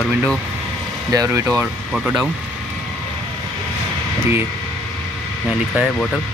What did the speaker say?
Window, driver window auto down, ये यहाँ लिखा है बॉटल।